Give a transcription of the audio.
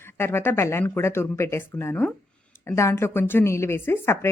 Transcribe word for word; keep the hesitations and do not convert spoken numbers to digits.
తర్వాత బెల్లాన్ని కూడా తురుము పెట్టేసుకున్నాను. దాంట్లో కొంచెం నీళ్ళు వేసి సపరేట్.